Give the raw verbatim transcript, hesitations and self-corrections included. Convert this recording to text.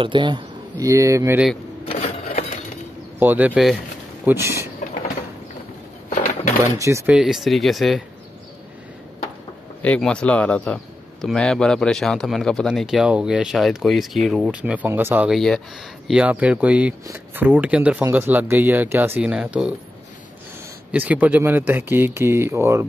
करते हैं। ये मेरे पौधे पे कुछ बंचेस पे इस तरीके से एक मसला आ रहा था, तो मैं बड़ा परेशान था। मैंने कहा पता नहीं क्या हो गया, शायद कोई इसकी रूट्स में फंगस आ गई है या फिर कोई फ्रूट के अंदर फंगस लग गई है, क्या सीन है। तो इसके ऊपर जब मैंने तहकीक की और।